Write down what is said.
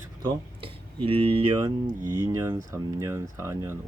부터 1년, 2년, 3년, 4년,